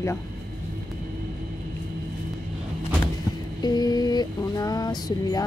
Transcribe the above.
Là. Et on a celui-là.